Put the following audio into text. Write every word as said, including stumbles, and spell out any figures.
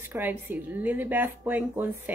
Subscribe si Lilibeth Buenconsejo.